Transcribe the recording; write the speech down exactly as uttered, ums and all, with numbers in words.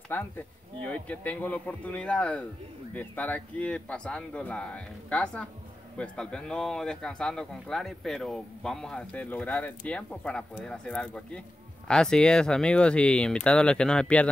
Bastante. Y hoy que tengo la oportunidad de estar aquí pasándola en casa, pues tal vez no descansando con Clary, pero vamos a hacer, lograr el tiempo para poder hacer algo aquí. Así es, amigos, y invitándoles que no se pierdan.